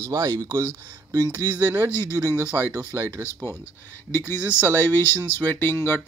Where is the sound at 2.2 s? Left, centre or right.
Right.